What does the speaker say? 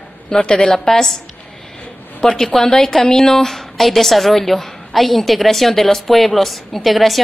Norte de La Paz, porque cuando hay camino hay desarrollo, hay integración de los pueblos, integración.